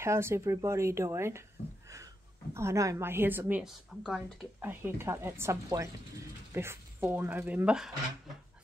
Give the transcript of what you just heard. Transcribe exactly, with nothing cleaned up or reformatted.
How's everybody doing? I know my hair's a mess. I'm going to get a haircut at some point before November.